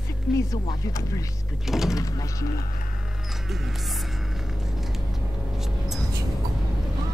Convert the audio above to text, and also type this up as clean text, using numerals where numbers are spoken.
Cette maison a vu plus que tu ne peux l'imaginer. Et elle sait. Tu ne comprends pas.